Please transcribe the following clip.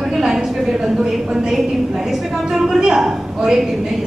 करके लाइनक्स पे फिर बंदो एक बंदा एक टीम लाइनक्स पे काम चालू कर दिया और एक टीम ने ये।